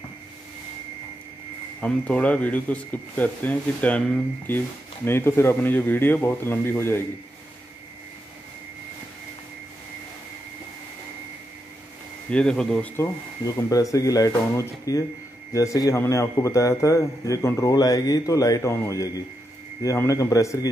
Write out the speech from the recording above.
हम थोड़ा वीडियो को स्किप करते हैं कि टाइम की, नहीं तो फिर अपनी जो वीडियो बहुत लंबी हो जाएगी। ये देखो दोस्तों, जो कंप्रेसर की लाइट ऑन हो चुकी है। जैसे कि हमने आपको बताया था, ये कंट्रोल आएगी तो लाइट ऑन हो जाएगी। ये हमने कंप्रेसर की।